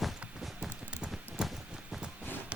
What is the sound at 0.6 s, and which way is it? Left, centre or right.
Clip-clop, right.